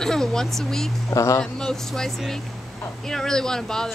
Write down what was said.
Once a week, at most twice a week. You don't really want to bother.